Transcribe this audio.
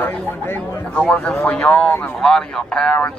If it wasn't for y'all and a lot of your parents.